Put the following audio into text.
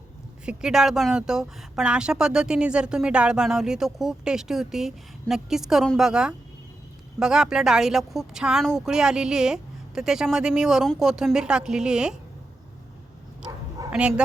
FICCI डाळ बनवतो, पण अशा पद्धतीने जर तुम्ही डाळ बनवली तर खूप टेस्टी होती. नक्कीच करून बघा. बघा, आपल्या डाळीला खूप छान उकळी आलेली आहे. तर त्याच्यामध्ये मी वरून कोथिंबीर टाकलेली आहे आणि एकदा.